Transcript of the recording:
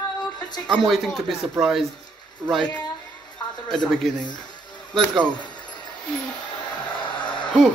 I'm waiting to be surprised right at the beginning. Let's go. Whew.